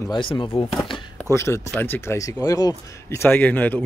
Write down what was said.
Weiß nicht mehr wo. Kostet 20, 30 Euro. Ich zeige euch noch.